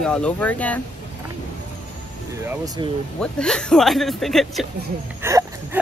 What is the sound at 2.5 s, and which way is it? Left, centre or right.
Speech, centre.